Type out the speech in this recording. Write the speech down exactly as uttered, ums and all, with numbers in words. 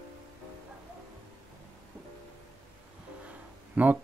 Ну,